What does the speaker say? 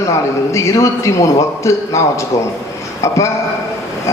நாளிலிருந்து 23 வக்து நான் வச்சுக்கோங்க. அப்போ.